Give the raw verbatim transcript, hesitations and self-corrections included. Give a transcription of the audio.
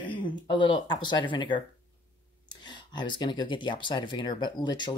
A little apple cider vinegar. I was gonna go get the apple cider vinegar, but literally